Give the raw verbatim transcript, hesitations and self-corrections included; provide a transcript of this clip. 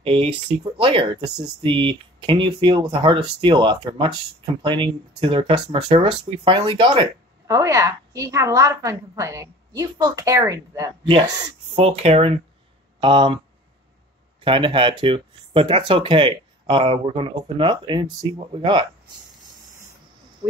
A Secret Lair. This is the Can You Feel with a Heart of Steel. After much complaining to their customer service, we finally got it. Oh yeah, he had a lot of fun complaining. You full Karened them. Yes, full Karen. Um, kinda had to, but that's okay. Uh, we're gonna open up and see what we got.